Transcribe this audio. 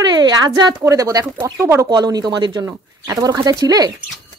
আজাদ করে দেবো। দেখো কত বড় কলোনি তোমাদের জন্য, এত বড় খাঁচায় ছিলে।